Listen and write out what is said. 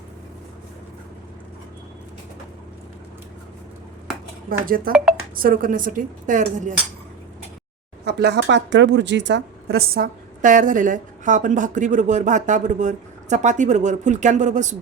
भाजी आता सर्व करण्यासाठी तयार झाली आहे. आपला हा पातळ भुर्जीचा रस्सा तयार झालेला आहे. हा आपण भाकरीबरोबर, भाताबरोबर, चपातीबरोबर, फुलक्यांबरोबर सुद्धा.